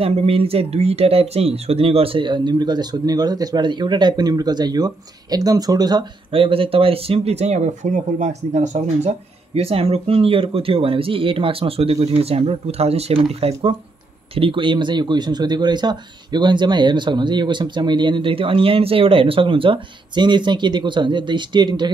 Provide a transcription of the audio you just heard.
हाम्रो मेनली चाहिँ दुईवटा टाइप चाहिँ सोध्ने गर्छ, न्युमेरिकल चाहिँ सोध्ने गर्छ। त्यसबाट एउटा टाइपको न्युमेरिकल चाहिँ यो एकदम छोटो छ र यो चाहिँ तपाईँले सिम्पली चाहिँ अब फुलमा फुल मार्क्स निकाल्न सक्नुहुन्छ। यो चाहिँ हाम्रो कुन इयरको थियो भनेपछि 8 मार्क्समा सोधेको थियो। चाहिँ हाम्रो 2075को 3को एमा चाहिँ यो क्वेसन सोधेको रहेछ। यो क्वेसन चाहिँ हेर्न सक्नुहुन्छ। यो क्वेसन चाहिँ मैले यहाँनिर दिएको थिएँ। अनि यहाँनिर चाहिँ एउटा हेर्न सक्नुहुन्छ, चेन्जेस चाहिँ के दिएको छ भने the state interface.